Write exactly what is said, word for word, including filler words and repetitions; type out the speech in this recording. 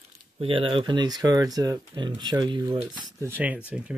We gotta open these cards up and show you what's the chance in.